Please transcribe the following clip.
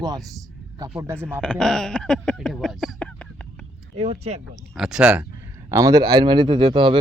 গজ কাপড়টা যে মাপবে এটা গজ, এই হচ্ছে এক গজ। আচ্ছা, আমাদের আইরমারিতে যেতে হবে।